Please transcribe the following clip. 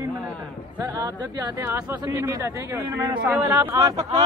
Sir आप जब भी आते हैं आश्वासन देके जाते हैं, केवल आप।